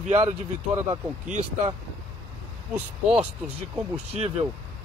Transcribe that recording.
Rodoviário de Vitória da Conquista, os postos de combustível.